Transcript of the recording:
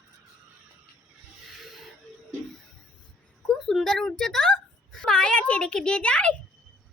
খুব সুন্দর উঠছে তো। পায়ে আছে, রেখে দিয়ে যায়।